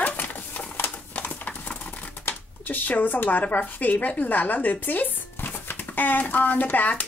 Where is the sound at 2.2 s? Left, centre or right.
Left.